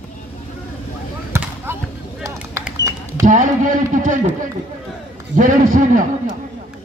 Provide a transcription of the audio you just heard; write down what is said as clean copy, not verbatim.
ಜಾಳಿಗೇರಿತ್ತು ಚೆಂಡು 2-0.